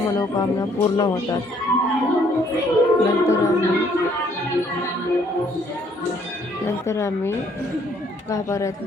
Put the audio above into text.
मनोकामना पूर्ण होतात. नंतर आम्ही गाभाऱ्यातलं.